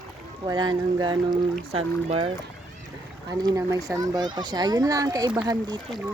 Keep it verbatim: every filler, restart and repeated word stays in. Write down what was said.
Wala nang ganong sandbar. Kanina may sandbar pa siya. Ayun lang ang kaibahan dito, no?